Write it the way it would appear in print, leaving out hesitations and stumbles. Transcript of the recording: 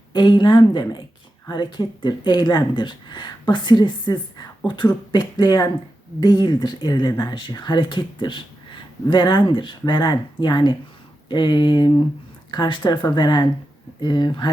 Eylem demek. Harekettir, eylemdir. Basiretsiz oturup bekleyen değildir eril enerji. Harekettir. Verendir, veren. Yani karşı tarafa veren,